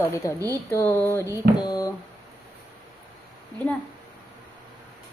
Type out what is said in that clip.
Dito, dito, dito. Hindi na.